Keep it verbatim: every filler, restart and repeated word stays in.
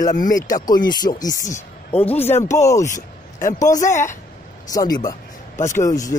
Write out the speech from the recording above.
La métacognition ici. On vous impose. Imposez, hein, sans débat. Parce que je